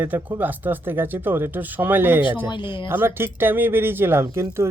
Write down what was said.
খুব আস্তে আস্তে গেছি তো একটু সময় লেগে গেছে। আমরা ঠিক টাইমেই বেরিয়েছিলাম, কিন্তু।